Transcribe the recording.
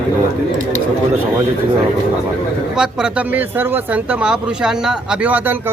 संपूर्ण समाजाचे मनापासून आभार. सर्वात प्रथम मी सर्व संत महापुरुषांना अभिवादन करतो.